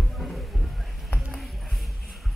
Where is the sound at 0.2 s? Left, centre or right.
Centre.